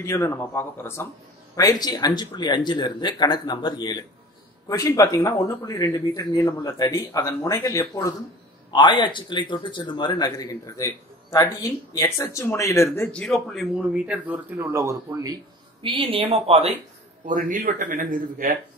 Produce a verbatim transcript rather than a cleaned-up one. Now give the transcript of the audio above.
வீடியோல நம்ம பார்க்க போற சம் பயிற்சி அஞ்சு புள்ளி அஞ்சுல இருந்து கணக்கு நம்பர் ஏழு. கொஷின் பார்த்தீங்கன்னா ஒன்று புள்ளி ரெண்டு மீட்டர் நீளமுள்ள தடி அதன் முனைகள் எப்பொழுதும் ஆய அச்சுக்களை தொட்டு செல்லுமாறு நகருகின்றது. தடியின் எக்ஸ் அச்சு முனையிலிருந்து ஜீரோ புள்ளி மூணு மீட்டர் தூரத்தில் உள்ள ஒரு புள்ளி பி நியம பாதை ஒரு நீள்வட்டம் என நிறுவுக.